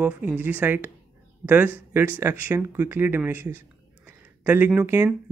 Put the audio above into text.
Of injury site, thus its action quickly diminishes. The lignocaine